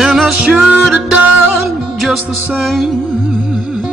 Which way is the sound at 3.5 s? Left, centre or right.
Centre.